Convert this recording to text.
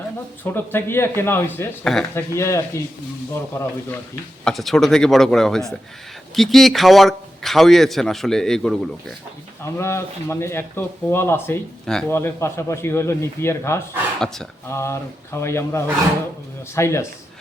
না, ছোট থেকে কেনা হয়েছে, ছোট থেকে আর কি বড় করা হইলো আর কি। আচ্ছা, ছোট থেকে বড় করা হয়েছে। কি কি খাবার খাওয়িয়েছেন আসলে এই গরুগুলোকে? আমরা মানে এক তো পোয়াল আছেই, পোয়ালের পাশাপাশি হলো নেপিয়ার ঘাস। আচ্ছা। আর খাওয়াই আমরা হলো সাইলাস।